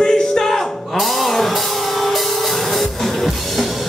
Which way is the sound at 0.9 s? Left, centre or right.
Centre.